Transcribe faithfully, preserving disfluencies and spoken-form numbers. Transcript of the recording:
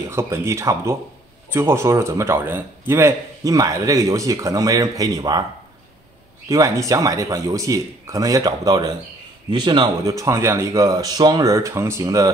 和本地差不多。最后说说怎么找人，因为你买了这个游戏，可能没人陪你玩。另外，你想买这款游戏，可能也找不到人。于是呢，我就创建了一个双人成行的。